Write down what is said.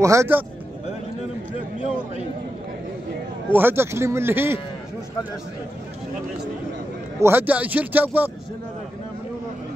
وهذا؟ هذا قلنا لهم 340. وهذاك اللي من لهيه؟ جوج قل 20. وهذا عجل تا هو؟ عجل هذا قلنا مليون.